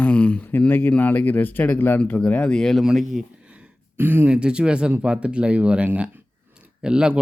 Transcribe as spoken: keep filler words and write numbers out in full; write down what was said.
இன்றைக்கி நாளைக்கு ரெஸ்ட் எடுக்கலான்ட்டு இருக்கிறேன். அது ஏழு மணிக்கு சுச்சுவேஷன் பார்த்துட்டு லைவ் வரேங்க. எல்லா.